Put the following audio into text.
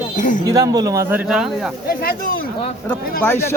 কি দাম বললো মাঝারিটা? 2200।